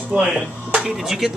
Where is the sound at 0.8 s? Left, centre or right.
Centre.